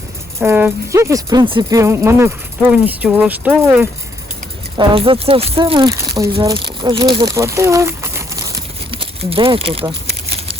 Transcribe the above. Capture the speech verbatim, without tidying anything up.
Е, якість, в принципі, мене повністю влаштовує. Е, за це все ми, ой, зараз покажу, заплатили. Де тут?